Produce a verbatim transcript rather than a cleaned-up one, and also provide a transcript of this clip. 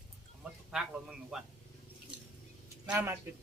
เอาหมดทุกพักเลยมึงก่อน น่ามากิน